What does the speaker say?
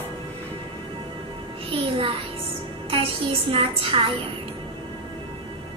He lies that he's not tired.